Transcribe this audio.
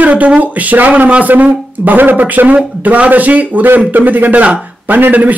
ఋతువు శ్రావణ మాసము, బహుళ పక్షము, ద్వాదశి, ఉదయం 9:12.